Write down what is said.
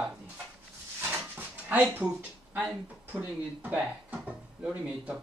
I'm putting it back. Lo rimetto.